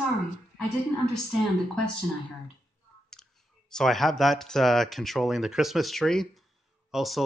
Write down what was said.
Sorry, I didn't understand the question I heard. So I have that controlling the Christmas tree. Also,